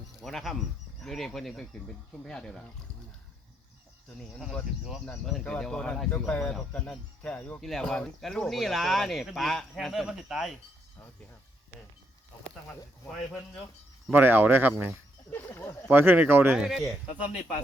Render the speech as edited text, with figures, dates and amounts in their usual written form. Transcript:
หัวหน้าค่ำเดี๋ยวนี้เพิ่นนี่ไปขึ้นเป็นชุ่มแพเดี๋ยวละ ตัวนี้มันบ่นั่น แต่ว่าตัวนั้นเจ้าไปบักกันนั่นแท้อยู่ ที่แรกว่ากันรุ่นนี้ล่ะนี่ปลา แห้งเด้อมันสิตาย เอาก็ตั้งว่าไฟเพิ่นอยู่ บ่ได้เอาได้อครับนี่ปล่อยเครื่องในเก่าได้นี่ ถ้าซ้ำนี่ปลา